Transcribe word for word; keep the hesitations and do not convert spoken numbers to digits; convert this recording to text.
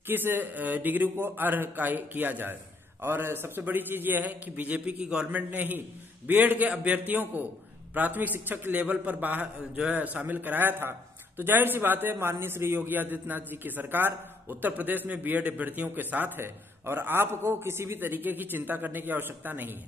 किस डिग्री को अर्ह किया जाए। और सबसे बड़ी चीज़ यह है कि बीजेपी की गवर्नमेंट ने ही बीएड के अभ्यर्थियों को प्राथमिक शिक्षक लेवल पर बाहर जो है शामिल कराया था। तो जाहिर सी बात है, माननीय श्री योगी आदित्यनाथ जी की सरकार उत्तर प्रदेश में बीएड अभ्यर्थियों के साथ है और आपको किसी भी तरीके की चिंता करने की आवश्यकता नहीं है।